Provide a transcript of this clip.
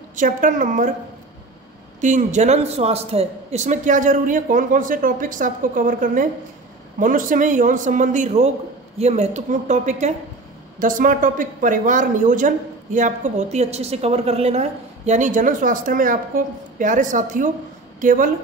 Chapter number 3 जनन स्वास्थ्य है, इसमें क्या जरूरी है, कौन कौन से टॉपिक्स आपको कवर करने हैं। मनुष्य में यौन संबंधी रोग, ये महत्वपूर्ण टॉपिक है। 10वां टॉपिक परिवार नियोजन, ये आपको बहुत ही अच्छे से कवर कर लेना है। यानी जनन स्वास्थ्य में आपको प्यारे साथियों केवल